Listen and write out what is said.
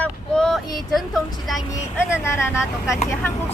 이 전통시장이 어느 나라나 똑같이 한국.